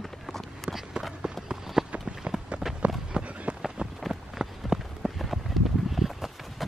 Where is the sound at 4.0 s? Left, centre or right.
Centre.